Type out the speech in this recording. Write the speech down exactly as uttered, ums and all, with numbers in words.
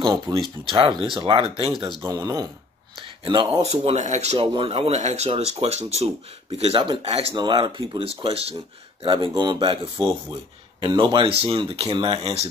On police brutality, there's a lot of things that's going on. And I also want to ask y'all one, I want to ask y'all this question too, because I've been asking a lot of people this question that I've been going back and forth with, and nobody seems to cannot answer.